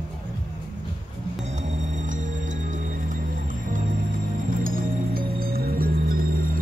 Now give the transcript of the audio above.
(no speech)